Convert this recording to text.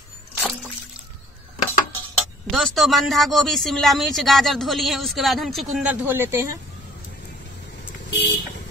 दोस्तों बंधा गोभी, शिमला मिर्च, गाजर धो लिए हैं। उसके बाद हम चुकंदर धो लेते हैं।